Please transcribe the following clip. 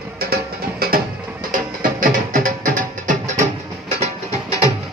(no speech)